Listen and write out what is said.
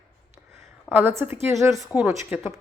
Але це такий жир з курочки. Тобто